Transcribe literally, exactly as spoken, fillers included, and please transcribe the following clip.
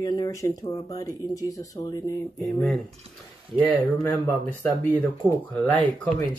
Nourishing to our body in Jesus' holy name. Amen. Amen. Yeah, remember, Mister B the Cook, like, comment,